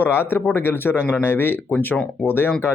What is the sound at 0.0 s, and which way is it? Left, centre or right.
Speech, left.